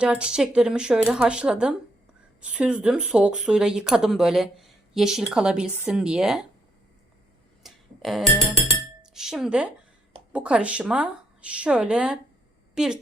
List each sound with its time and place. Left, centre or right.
0.0 s speech: centre
7.6 s a sound: centre
9.1 s a woman's voice: centre